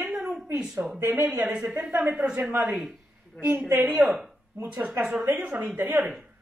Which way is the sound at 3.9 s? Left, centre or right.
Centre.